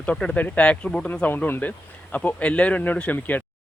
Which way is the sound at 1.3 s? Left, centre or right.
Left.